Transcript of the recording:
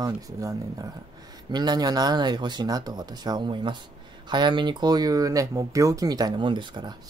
うんですよ、残念ながら。みんなにはならないでほしいなと私は思います。早めにこういうね、もう病気みたいなもんですから。